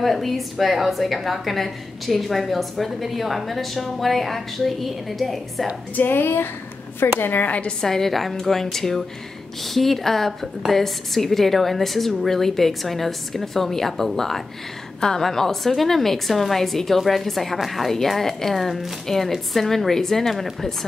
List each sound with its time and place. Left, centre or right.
0.0 s a woman's voice: centre
5.9 s a woman's voice: left
7.0 s a woman's voice: left
7.8 s a woman's voice: centre